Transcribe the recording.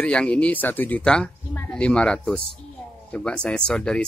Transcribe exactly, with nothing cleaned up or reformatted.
Yang ini satu juta lima ratus. Iya. Coba saya shot dari.